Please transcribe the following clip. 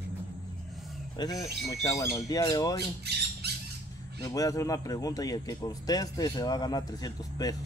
Ese, mucha, bueno, el día de hoy les voy a hacer una pregunta y el que conteste se va a ganar 300 pesos.